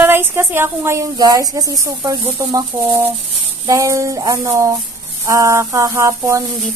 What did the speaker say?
Rice kasi ako ngayon, guys, kasi super gutom ako. Dahil ano, kahapon hindi